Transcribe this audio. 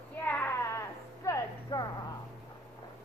Yes, good girl.